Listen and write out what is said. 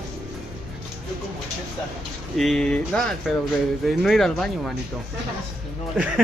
Yo como 80. Y nada, pero de no ir al baño, manito. No.